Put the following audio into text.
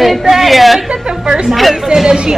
Yeah. The first time said that she.